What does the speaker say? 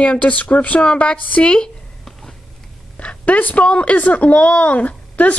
Description on back, see? This poem isn't long. This